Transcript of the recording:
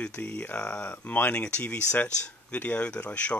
The mining a TV set video that I shot.